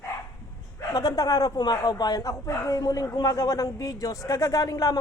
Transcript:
Magandang araw po, mga kaubayan. Ako po ay muling gumagawa ng videos. Kagagaling lamang.